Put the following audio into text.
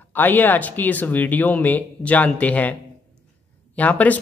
आइए आज की इस वीडियो में जानते हैं। यहाँ पर इस